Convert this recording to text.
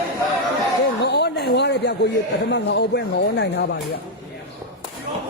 ကဲငေါနိုင်သွားတယ်ဗျကိုကြီးပထမငေါပွဲငေါနိုင်ထားပါလေဗျ။